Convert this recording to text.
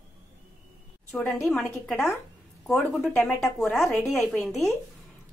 చూడండి, మనకిక్కడ కోడిగుడ్డు టమాటా కూర రెడీ అయిపోయింది.